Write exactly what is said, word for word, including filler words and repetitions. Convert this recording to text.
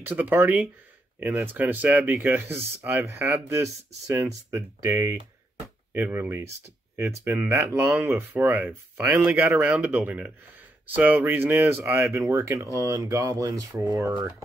To the party, and that's kind of sad because I've had this since the day it released. It's been that long before I finally got around to building it. So the reason is I've been working on goblins for